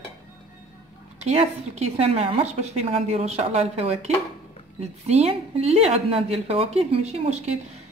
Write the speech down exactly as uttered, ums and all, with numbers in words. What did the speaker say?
قياس في الكيسان ما يعمرش باش فين غنديروا ان شاء الله الفواكه للتزيين اللي عندنا ديال الفواكه ماشي مشكل.